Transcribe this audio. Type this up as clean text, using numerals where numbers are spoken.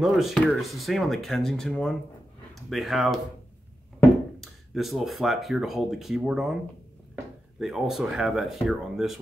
Notice here, it's the same on the Kensington one. They have this little flap here to hold the keyboard on. They also have that here on this